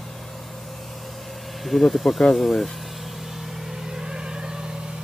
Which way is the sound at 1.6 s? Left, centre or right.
Centre.